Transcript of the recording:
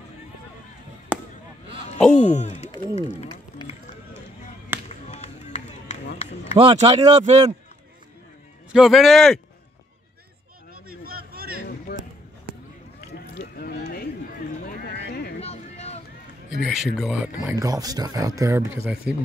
Oh! Oh. Come on, tighten it up, Vin. Let's go, Vinny! Maybe I should go out to my golf stuff out there because I think